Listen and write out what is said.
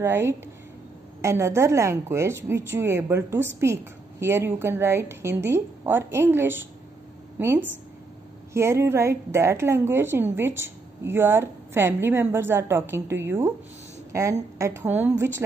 Write another language which you able to speak. Here you can write Hindi or English. Means here you write that language in which your family members are talking to you, and at home which